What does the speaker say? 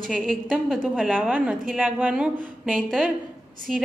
છે. એકદમ બધું હલાવવા નથી લાગવાનું, નહીંતર શીરા.